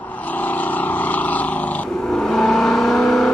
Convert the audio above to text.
(no speech)